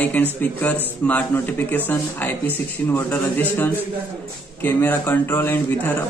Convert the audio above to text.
Mic and speaker, smart notification, IP16 water resistance, camera control and weather.